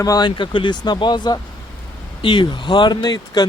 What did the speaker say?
Маленька колісна база і гарний тканинний.